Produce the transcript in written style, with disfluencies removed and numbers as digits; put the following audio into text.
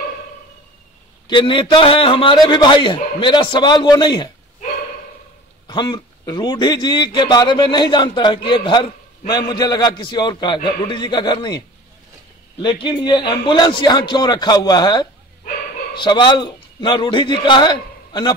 के नेता हैं, हमारे भी भाई हैं, मेरा सवाल वो नहीं है। हम रूढ़ी जी के बारे में नहीं जानता है कि ये घर, मैं मुझे लगा किसी और का है, रूढ़ी जी का घर नहीं है, लेकिन ये एम्बुलेंस यहां क्यों रखा हुआ है, सवाल ना रूढ़ी जी का है और ना।